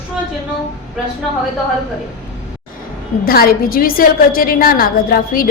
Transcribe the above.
વર્ષો જૂનો પ્રશ્ન હવે તો હલ કર્યો. ધારી પીજીવીસીએલ કચેરીના નાગદરા ફીડર.